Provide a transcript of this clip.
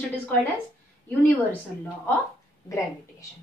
It is called as universal law of gravitation.